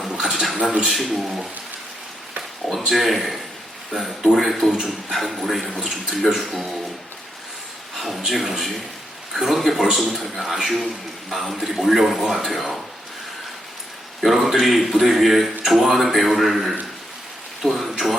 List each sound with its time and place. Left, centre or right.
0.1 s a sound: centre
0.6 s a man's voice: right
0.9 s a man's voice: centre
2.6 s a man's voice: centre
4.6 s a man's voice: centre
7.9 s a man's voice: centre
14.2 s a man's voice: centre